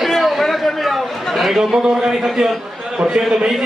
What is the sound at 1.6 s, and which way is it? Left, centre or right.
A man's voice, right.